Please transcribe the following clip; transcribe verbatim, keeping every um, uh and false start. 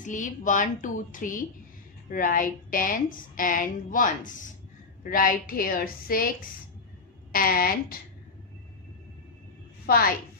Leave one, two, three, write tens and ones. Write here six and five.